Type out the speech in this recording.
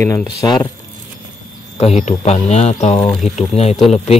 Kemungkinan besar kehidupannya atau hidupnya itu lebih.